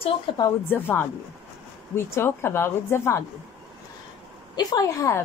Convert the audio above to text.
Talk about the value. We talk about the value. If I have